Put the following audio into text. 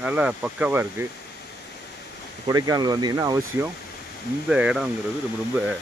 நல்லா பக்காவாக இருக்குது. கொடைக்கானல் வந்தீங்கன்னா அவசியம் இந்த இடங்கிறது ரொம்ப ரொம்ப.